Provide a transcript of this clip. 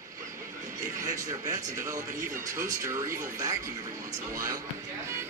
They'd hedge their bets and develop an evil toaster or evil vacuum every once in a while.